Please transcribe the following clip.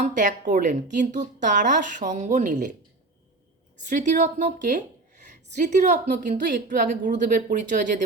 ত্যাগ করলেন, কিন্তু তারা সঙ্গ নিলে। স্মৃতিরত্নকে, স্মৃতিরত্ন কিন্তু একটু আগে গুরুদেবের পরিচয় যে।